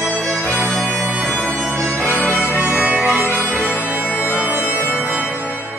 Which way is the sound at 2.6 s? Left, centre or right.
Right.